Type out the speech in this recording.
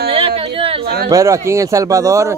Pero aquí en El Salvador.